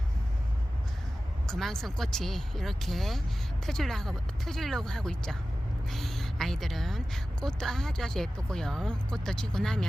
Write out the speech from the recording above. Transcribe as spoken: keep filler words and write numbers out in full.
금황성 꽃이 이렇게 터지려고 하고, 터지려고 하고 있죠. 아이들은 꽃도 아주 아주 예쁘고요. 꽃도 지고 나면.